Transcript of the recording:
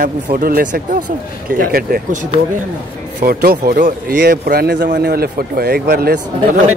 आपकी फोटो ले सकता हूँ सब इकट्ठे? कुछ दोगे हमें? फोटो ये पुराने ज़माने वाले फोटो है, एक बार ले लो।